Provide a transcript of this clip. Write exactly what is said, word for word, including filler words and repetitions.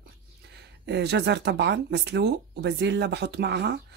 جزر طبعا مسلوق وبازيلا بحط معها.